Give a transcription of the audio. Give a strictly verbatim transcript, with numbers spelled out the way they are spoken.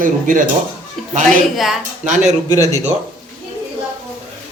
ರುಬ್ಬಿರೋದು ನಾನೇ. ಈಗ? ನಾನೇ ರುಬ್ಬಿರೋದು ಇದು.